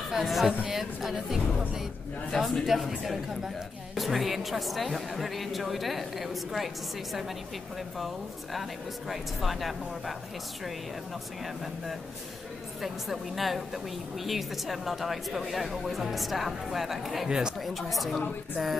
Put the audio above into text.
First time here, and I think probably I'm definitely going to come back again. It was really interesting. I really enjoyed it. It was great to see so many people involved, and it was great to find out more about the history of Nottingham and the things that we know, that we use the term Luddites, but we don't always understand where that came from. Quite interesting, their